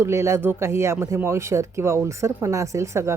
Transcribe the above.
उरलेला जो काही यामध्ये मॉइश्चर किंवा ओलसरपणा असेल सगळा.